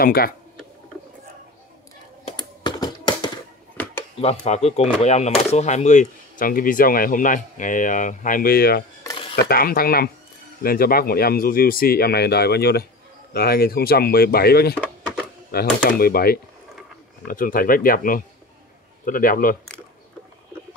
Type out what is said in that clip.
100k. Vâng, và cuối cùng của em là mã số 20 trong cái video ngày hôm nay, ngày 28 tháng 5. Lên cho bác một em Suzuki, em này đời bao nhiêu đây? Đời 2017 bác nhé. Đời 2017. Nói chung thành vách đẹp luôn. Rất là đẹp luôn.